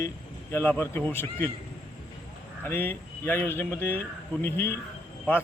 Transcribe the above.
या लाभार्थी होऊ शकतील आणि या योजनेमध्ये कुणीही 5.